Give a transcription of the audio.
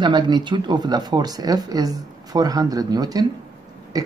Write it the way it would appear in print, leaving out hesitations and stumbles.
The magnitude of the force F is 400 Newton.